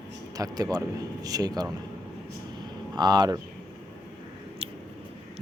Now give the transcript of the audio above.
থাকতে পারবে সেই কারণে। আর।